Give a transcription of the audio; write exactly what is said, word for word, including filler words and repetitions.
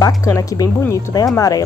Bacana aqui, bem bonito, né? Amarelo.